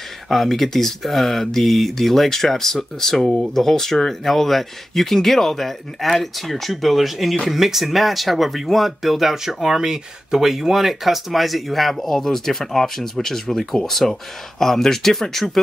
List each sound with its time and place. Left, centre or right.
0.3 s speech: centre
9.8 s speech: right
10.4 s speech: centre